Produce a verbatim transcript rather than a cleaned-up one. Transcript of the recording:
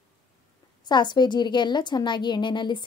ಸಾಸಿವೆ ಜೀರಿಗೆ ಎಲ್ಲ ಚೆನ್ನಾಗಿ ಎಣ್ಣೆಯಲ್ಲಿ.